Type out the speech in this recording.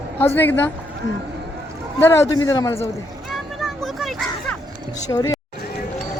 अजून एकदा. धरा तुम्ही, धरा, मला जाऊ दे. शौर्य.